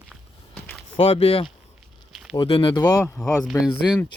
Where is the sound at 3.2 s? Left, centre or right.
Centre.